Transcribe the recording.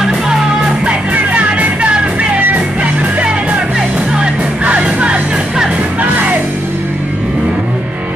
The floor, wasting not another beer. 10% or 50 all your blood's gonna compromise.